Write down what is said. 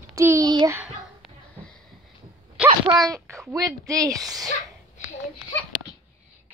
The cat prank with this.